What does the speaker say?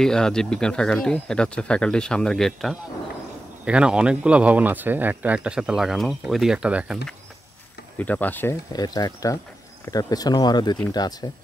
জীববিজ্ঞান ফ্যাকাল্টি, এটা হচ্ছে ফ্যাকাল্টির সামনের গেটটা। এখানে অনেকগুলো ভবন আছে, একটা একটার সাথে লাগানো। ওইদিকে একটা দেখেন, দুইটা পাশে, এটা একটা, এটার পেছনেও আরও দুই তিনটা আছে।